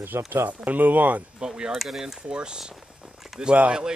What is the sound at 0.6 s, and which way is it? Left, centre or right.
Speech, right.